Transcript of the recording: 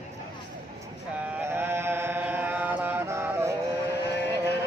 Sa la na lô.